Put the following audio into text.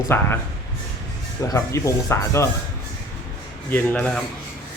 ศา นะครับ26องศาก็ เย็นแล้วนะครับ